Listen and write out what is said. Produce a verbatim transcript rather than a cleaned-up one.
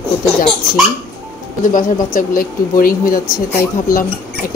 করতে যাচ্ছি। আমাদের বাসার বাচ্চাগুলো একটু বোরিং হয়ে যাচ্ছে, তাই ভাবলাম একটা।